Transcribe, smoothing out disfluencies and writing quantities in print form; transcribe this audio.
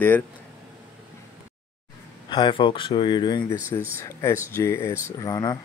There. Hi folks, how are you doing? This is SJS Rana.